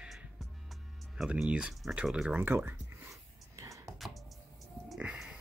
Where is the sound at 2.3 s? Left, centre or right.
Right.